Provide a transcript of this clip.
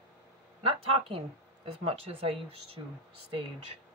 Not talking as much as I used to stage.